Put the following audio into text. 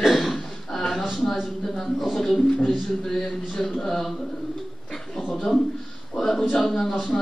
مەخسۇم ھاجىمدا مەن ئوقۇدۇم. بىر يىل، 1.5 يىل ئوقۇدۇم. ئۇ چاغدا مەن مەخسۇم.